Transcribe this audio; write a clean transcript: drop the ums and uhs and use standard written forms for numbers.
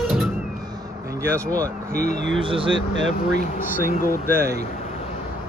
And guess what? He uses it every single day.